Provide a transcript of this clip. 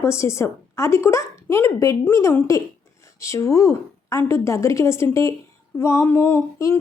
Propose చేసావు, అది కూడా నేను బెడ్ మీద ఉంటే. షూ అంటూ దగ్గరికి వస్తుంటే వామ్మో.